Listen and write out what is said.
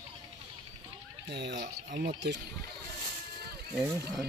Omo twi.